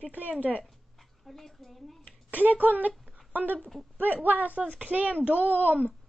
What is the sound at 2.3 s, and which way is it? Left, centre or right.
Speech, right.